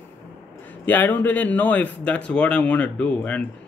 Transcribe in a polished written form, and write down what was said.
Yeah, I don't really know if that's what I want to do. And